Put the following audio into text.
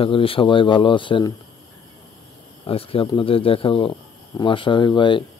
আশা করি সবাই ভালো আছেন। আজকে আপনাদের দেখাবো মাশরাফি ভাই।